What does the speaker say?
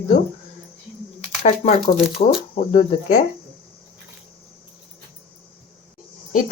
ಇದು ಕಟ್ ಮಾಡ್ಕೋಬೇಕು ಉದ್ದುದ್ದಕ್ಕೆ. ಈ.